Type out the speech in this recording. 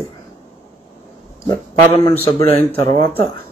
But parliament సభ్యుడు అయిన తర్వాత.